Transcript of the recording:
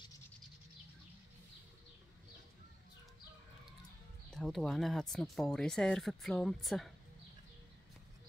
Und auch hier hat es noch ein paar Reservepflanzen.